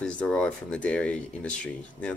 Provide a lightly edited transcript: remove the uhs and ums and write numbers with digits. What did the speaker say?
Is derived from the dairy industry. Now,